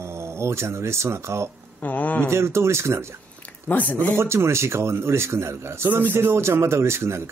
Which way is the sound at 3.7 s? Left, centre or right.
Left.